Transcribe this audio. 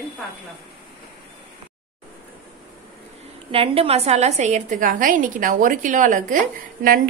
பார்க்கலாம். நண்டு மசாலா செய்யறதுக்காக இன்னைக்கு நான் 1 கிலோ அளவுக்கு நண்டு.